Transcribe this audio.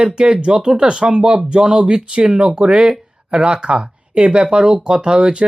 যতটা সম্ভব জনবিচ্ছিন্ন করে রাখা, এ ব্যাপারেও কথা হয়েছে।